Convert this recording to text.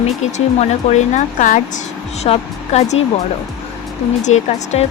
আমি কিছুই মনে করি না, কাজ সব কাজই বড়। তুমি যে কাজটাই।